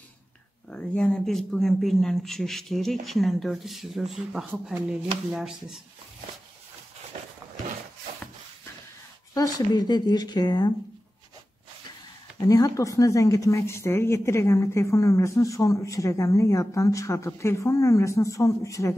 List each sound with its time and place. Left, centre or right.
0.7 s speech: centre
9.3 s speech: left
12.4 s speech: left